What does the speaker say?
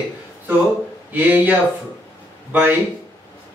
So AF by